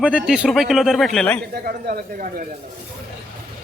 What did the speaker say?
मध्ये 30 रुपये किलो दर भेटलेला आहे. काढून द्यावं लागतं गाडीवाल्याला.